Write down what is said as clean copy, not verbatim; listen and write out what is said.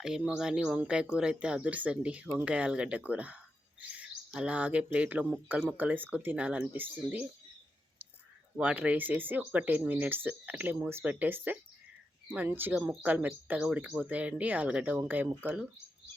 ఏమో కానీ వంకాయ కూర అయితే అదుర్సండి. వంకాయ ఆలుగడ్డ కూర అలాగే ప్లేట్లో ముక్కలు ముక్కలు వేసుకొని తినాలనిపిస్తుంది. వాటర్ వేసేసి ఒక 10 మినిట్స్ అట్లే మూసి పెట్టేస్తే మంచిగా ముక్కలు మెత్తగా ఉడికిపోతాయండి ఆలుగడ్డ వంకాయ ముక్కలు.